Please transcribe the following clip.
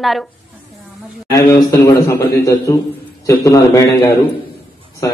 న్యాయ వ్యవస్థను కూడా సంప్రదించవచ్చు చెప్తున్నారు మేడం గారు.